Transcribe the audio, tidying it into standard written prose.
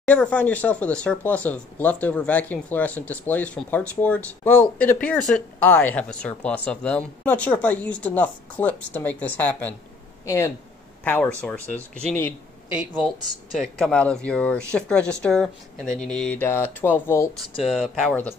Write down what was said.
You ever find yourself with a surplus of leftover vacuum fluorescent displays from partsboards? Well, it appears that I have a surplus of them. I'm not sure if I used enough clips to make this happen. And power sources, because you need 8 volts to come out of your shift register, and then you need 12 volts to power the